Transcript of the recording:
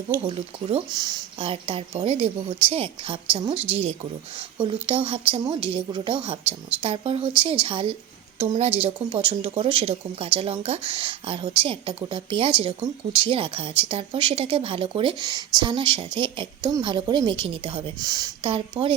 হলুদ গুঁড়ো, আর তারপরে দেবো হচ্ছে হাফ চামচ জিরে গুঁড়ো। হলুদটাও হাফ চামচ, জিরে গুঁড়োটাও হাফ চামচ। তারপর হচ্ছে ঝাল তোমরা যেরকম পছন্দ করো সেরকম কাঁচা লঙ্কা আর হচ্ছে একটা গোটা পেঁয়াজ এরকম কুচিয়ে রাখা আছে। তারপর সেটাকে ভালো করে ছানার সাথে একদম ভালো করে মেখে নিতে হবে। তারপর।